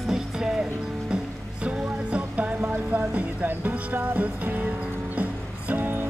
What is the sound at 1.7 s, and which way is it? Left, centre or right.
Music, centre.